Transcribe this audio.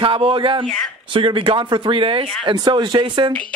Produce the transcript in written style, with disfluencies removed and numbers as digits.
Cabo again? Yeah. So you're going to be gone for 3 days? Yeah. And so is Jason?